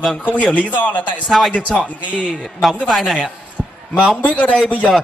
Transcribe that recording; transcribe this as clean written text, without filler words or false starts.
Vâng, không hiểu lý do là tại sao anh được chọn cái đóng cái vai này ạ. Mà không biết ở đây bây giờ.